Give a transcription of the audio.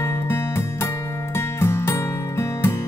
(no speech)